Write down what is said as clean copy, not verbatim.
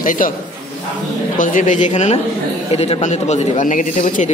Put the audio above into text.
তাই তো? পজিটিভ এই যে এখানে না, এই দুইটার প্রান্তে তো পজিটিভ, আর নেগেটিভ হচ্ছে এই।